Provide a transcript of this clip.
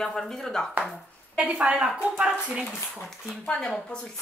Dobbiamo fare un litro d'acqua. E di fare la comparazione biscotti. Poi andiamo un po' sul